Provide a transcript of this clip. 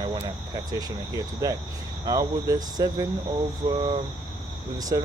Marijuana practitioner here today. With the seven of